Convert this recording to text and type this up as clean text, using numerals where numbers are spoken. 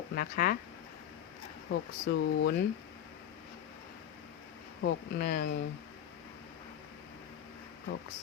นะคะ 60 61 6